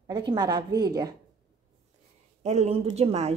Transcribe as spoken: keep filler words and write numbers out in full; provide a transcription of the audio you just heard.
Olha que maravilha. É lindo demais.